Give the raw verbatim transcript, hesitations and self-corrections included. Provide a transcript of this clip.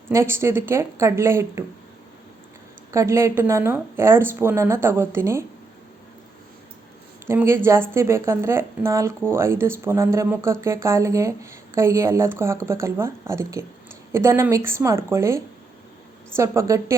Next ಇದಕ್ಕೆ ಕಡಲೆ ಹಿಟ್ಟು. ಕಡಲೆ ಹಿಟ್ಟು ನಾನು ಎರಡು ಸ್ಪೂನನ್ನು ತಗೋತೀನಿ. ನಿಮಗೆ ಜಾಸ್ತಿ ಬೇಕಂದರೆ ನಾಲ್ಕು ಐದು ಸ್ಪೂನ್, ಅಂದರೆ ಮುಖಕ್ಕೆ, ಕಾಲಿಗೆ, ಕೈಗೆ ಎಲ್ಲದಕ್ಕೂ ಹಾಕಬೇಕಲ್ವ, ಅದಕ್ಕೆ. ಇದನ್ನು ಮಿಕ್ಸ್ ಮಾಡ್ಕೊಳ್ಳಿ. ಸ್ವಲ್ಪ ಗಟ್ಟಿ.